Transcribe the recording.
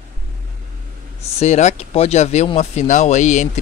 Será que pode haver uma final aí entre